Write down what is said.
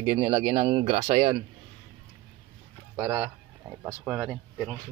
Lagyan ng grasa yan. Para, ay, pasok na natin. Pero mas